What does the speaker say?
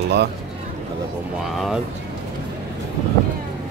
الله. هذا أبو معاذ.